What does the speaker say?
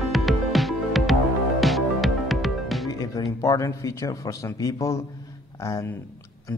Maybe a very important feature for some people, and